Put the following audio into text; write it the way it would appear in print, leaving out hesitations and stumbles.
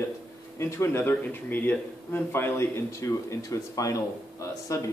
Into another intermediate, and then finally into its final subunit.